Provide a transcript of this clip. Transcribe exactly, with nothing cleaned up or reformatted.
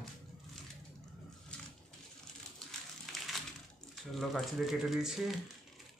চলো কাঁচি দিয়ে কেটে দিয়েছি।